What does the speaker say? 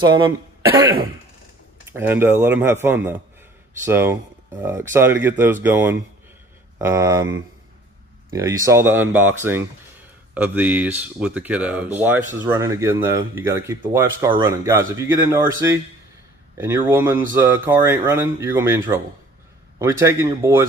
On them and let them have fun though. So excited to get those going. You know, you saw the unboxing of these with the kiddos. The wife's is running again though. You got to keep the wife's car running. Guys, if you get into RC and your woman's car ain't running, you're gonna be in trouble. And we're taking your boys.